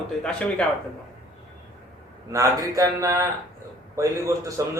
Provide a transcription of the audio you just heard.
होतोय, अशा वेळी काय वाटतं तुम्हाला? नागरिकांना पहिली गोष्ट समजून.